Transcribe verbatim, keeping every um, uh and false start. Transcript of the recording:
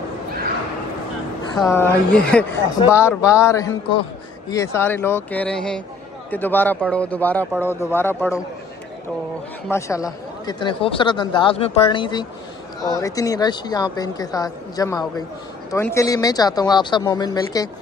हाँ, ये बार बार इनको ये सारे लोग कह रहे हैं कि दोबारा पढ़ो, दोबारा पढ़ो, दोबारा पढ़ो। तो माशाल्लाह कितने खूबसूरत अंदाज में पढ़ रही थी और इतनी रश यहाँ पे इनके साथ जमा हो गई। तो इनके लिए मैं चाहता हूँ आप सब मोमिन मिल के।